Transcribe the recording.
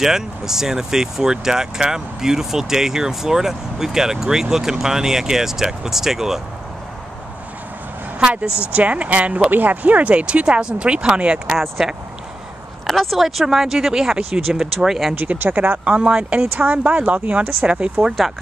Jen with SantaFeFord.com. Beautiful day here in Florida. We've got a great looking Pontiac Aztek. Let's take a look. Hi, this is Jen, and what we have here is a 2003 Pontiac Aztek. I'd also like to remind you that we have a huge inventory, and you can check it out online anytime by logging on to SantaFeFord.com.